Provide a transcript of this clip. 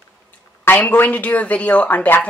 I am going to do a video on bathroom.